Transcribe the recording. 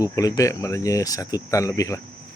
Polybag maknanya 1 tan lebih lah.